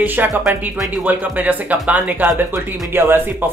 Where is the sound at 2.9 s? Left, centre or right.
Right.